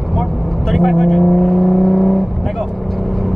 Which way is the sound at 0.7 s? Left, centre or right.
Centre.